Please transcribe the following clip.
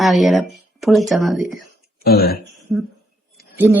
നാളികേരം പൊളിച്ചാൽ മതി. അതെ. പിന്നെ.